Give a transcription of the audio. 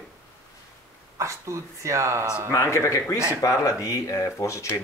Astuzia. Sì, ma anche perché qui si parla di forse